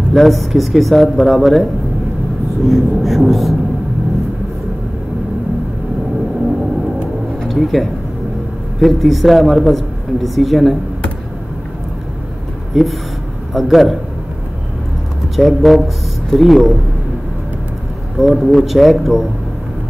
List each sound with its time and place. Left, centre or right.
0.1 s speech: centre
7.3 s a sound: centre
8.7 s speech: centre
12.7 s speech: centre
15.3 s speech: centre
18.1 s speech: centre